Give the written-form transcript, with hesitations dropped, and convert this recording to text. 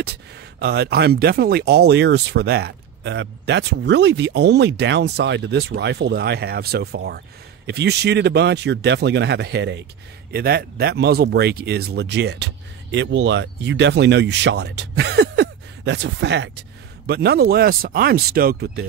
I'm definitely all ears for that. That's really the only downside to this rifle that I have so far. If you shoot it a bunch, you're definitely going to have a headache. That muzzle brake is legit. It will, you definitely know you shot it. That's a fact. But nonetheless, I'm stoked with this.